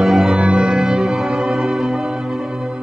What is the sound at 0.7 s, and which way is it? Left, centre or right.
Music, centre.